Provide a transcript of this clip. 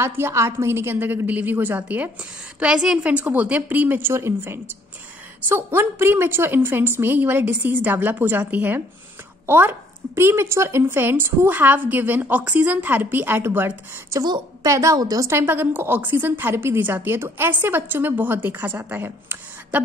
या 8 महीने के अंदर अगर डिलीवरी हो जाती है तो ऐसे इन्फेंट्स को बोलते हैं pre mature infants. सो उन pre mature infants में ये वाली डिसीज डेवलप हो जाती है। और premature infants who have given oxygen therapy at birth, जब वो पैदा होते हैं उस टाइम पर अगर उनको ऑक्सीजन थेरेपी दी जाती है तो ऐसे बच्चों में बहुत देखा जाता है। द